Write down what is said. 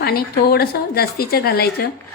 पाणी थोडंसं जास्तीचं घालायचं.